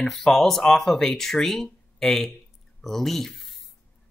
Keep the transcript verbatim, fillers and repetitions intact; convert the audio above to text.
Falls off of a tree, a leaf.